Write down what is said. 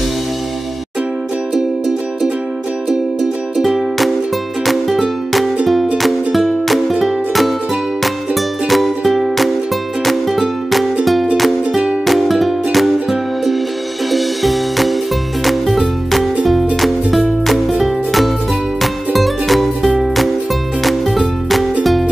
(no speech)